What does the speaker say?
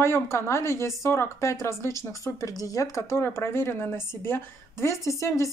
В моем канале есть 45 различных супердиет, которые проверены на себе, 270